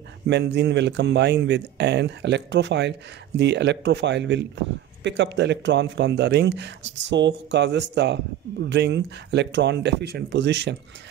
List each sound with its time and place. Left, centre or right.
0.3 s a man's voice: right